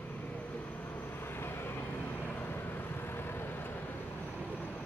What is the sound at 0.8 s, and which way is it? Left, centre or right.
Vehicle, left.